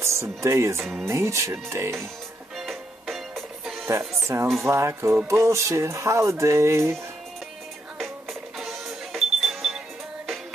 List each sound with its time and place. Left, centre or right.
0.0 s speech: right
2.5 s music: centre
4.3 s speech: right
8.0 s music: centre